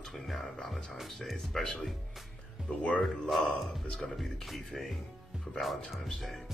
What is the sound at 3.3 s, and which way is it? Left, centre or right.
Speech, centre.